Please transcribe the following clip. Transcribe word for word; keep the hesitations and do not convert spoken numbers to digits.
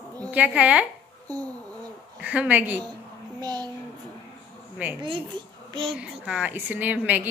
क्या खाया है? मैगी। मैगी। हाँ, इसने मैगी।